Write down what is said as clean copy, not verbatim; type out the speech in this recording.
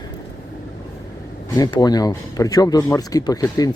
Не понял. При чому тут морські пехотинці?